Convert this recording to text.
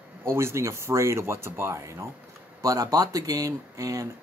Always being afraid of what to buy, you know? But I bought the game, and